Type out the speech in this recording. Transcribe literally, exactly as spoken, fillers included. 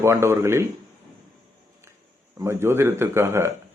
பாண்டவர்களில் நம்ம ஜோதிடத்திற்காக.